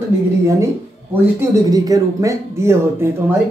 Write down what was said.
Degree यानी positive degree के रूप में दिए होते हैं। तो हमारी।